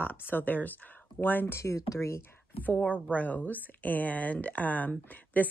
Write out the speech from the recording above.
So there's 1, 2, 3, 4 rows, and this